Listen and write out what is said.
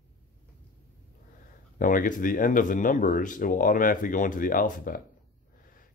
Now when I get to the end of the numbers, it will automatically go into the alphabet.